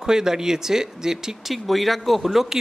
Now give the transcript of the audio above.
হয়ে দাঁড়িয়েছে যে ঠিক ঠিক বৈরাগ্য হলো কি।